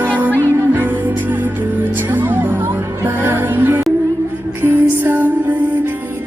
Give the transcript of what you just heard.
องมือที่ดูช่างบอบบาง คือสองมือที่